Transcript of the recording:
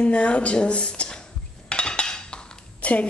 Now just take